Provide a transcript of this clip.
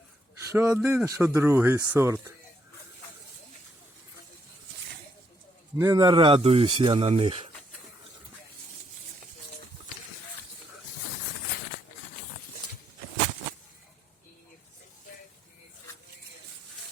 Що один, що другий сорт. Не нарадуюсь я на них.